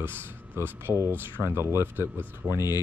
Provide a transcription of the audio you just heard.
Those poles trying to lift it with 28